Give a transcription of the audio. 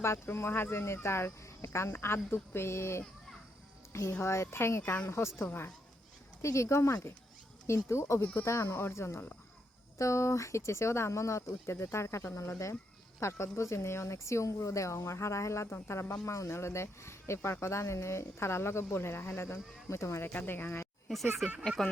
Bathroom-o hajene tar ekkan at duk peye, hi hoi, theng ekkan hosto par. Thigi gom age, hintu obiggotagano orjon olo. To icche se hodan monot uttede, tar karon olode parkot bojinei onek sigon guro degongor, hara heladon, tara bap ma une olode ei parkot aninei tara loge bol hela heladon. Mui tomare ekka degang ai. Se se ekkon.